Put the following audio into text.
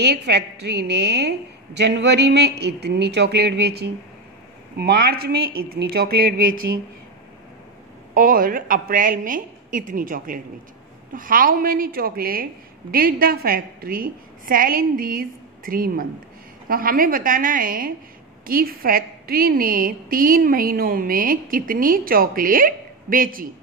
एक फैक्ट्री ने जनवरी में इतनी चॉकलेट बेची, मार्च में इतनी चॉकलेट बेची और अप्रैल में इतनी चॉकलेट बेची। तो how many chocolate did the factory sell in these 3 month? तो हमें बताना है कि फैक्ट्री ने 3 महीनों में कितनी चॉकलेट बेची।